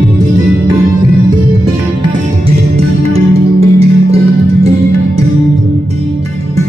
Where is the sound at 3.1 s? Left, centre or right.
Centre.